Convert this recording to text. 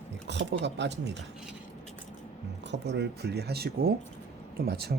이 커버가 빠집니다. 커버를 분리하시고 또 마찬가지로.